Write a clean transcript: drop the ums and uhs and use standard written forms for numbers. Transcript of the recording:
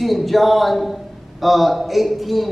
In John 18.